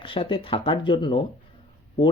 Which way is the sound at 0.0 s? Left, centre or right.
Left.